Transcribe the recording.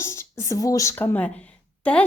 З вушками. Те,